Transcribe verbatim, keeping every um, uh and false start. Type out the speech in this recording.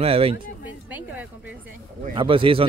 veinte. veinte voy a cumplir este año. Ah, pues sí, son.